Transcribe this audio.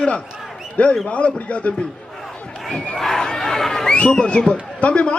டேய் வாழை பிடிக்காத தம்பி. சூப்பர் சூப்பர் தம்பி.